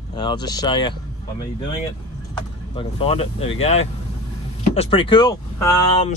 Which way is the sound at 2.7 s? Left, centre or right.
Centre.